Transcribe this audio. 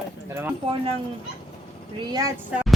Po ng Riyadh.